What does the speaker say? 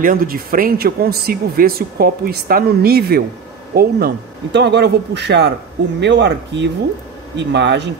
Olhando de frente, eu consigo ver se o copo está no nível ou não. Então agora eu vou puxar o meu arquivo, imagem.